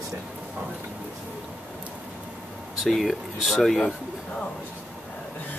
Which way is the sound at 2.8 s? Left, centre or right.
Centre.